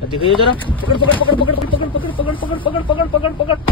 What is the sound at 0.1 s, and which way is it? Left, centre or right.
Speech, left.